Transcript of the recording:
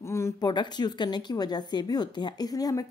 Products use करने की वजह से भी होते हैं। इसलिए हमें।